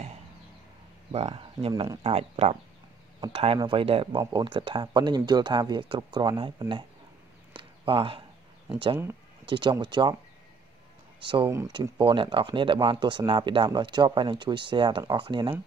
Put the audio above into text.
បាទខ្ញុំនឹងអាចប្រាប់បន្ថែមអ្វីដែលបងប្អូនគិតថាប៉ុន្តែខ្ញុំយល់ថាវាគ្រប់គ្រាន់ហើយប៉ុណ្ណេះបាទអញ្ចឹងជាចុងបញ្ចប់សូមជូនពរអ្នកទាំងអស់គ្នាដែលបានទស្សនាពីដើមដល់ចប់ហើយនឹងជួយ share ទាំងអស់គ្នាហ្នឹង។